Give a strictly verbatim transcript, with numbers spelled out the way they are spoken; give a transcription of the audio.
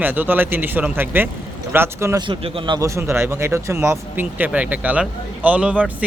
দোতলায় তিনটি শোরুম থাকবে, রাজকন্যা, সূর্যকন্যা, বসুন্ধরা। এবং এটা হচ্ছে মফ পিঙ্ক টাইপের একটা colour, all over.